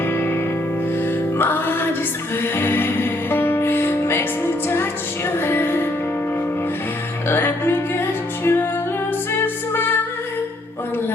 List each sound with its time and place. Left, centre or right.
0.0 s music: left
1.4 s music: left
7.3 s music: left